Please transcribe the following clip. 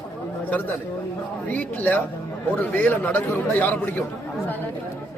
சரிதானே? வீட்டுல ஒரு வேலை நடக்கணும்னா யாரை பிடிக்கும்?